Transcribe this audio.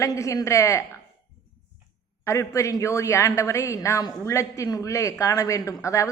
விளங்குகின்ற அருட்பெருஞ்சோதி ஆண்டவரை நாம் உள்ளத்தின் உள்ளே காண வேண்டும். அதாவது.